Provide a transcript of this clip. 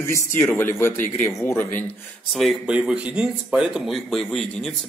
Инвестировали в этой игре в уровень своих боевых единиц, поэтому их боевые единицы